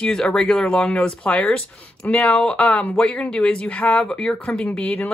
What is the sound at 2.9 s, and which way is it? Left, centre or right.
Speech, centre.